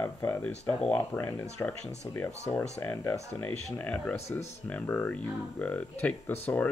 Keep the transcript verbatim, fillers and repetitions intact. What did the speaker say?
Uh, there's double operand instructions, so they have source and destination addresses. Remember, you uh, take the source.